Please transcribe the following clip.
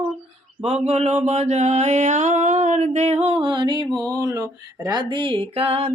বগল বজায় আর দেহ হরি বল। রাধিকা।